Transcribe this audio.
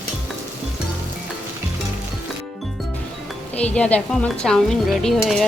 এই যা দেখো আমার চাউমিন রেডি হয়ে গেছে।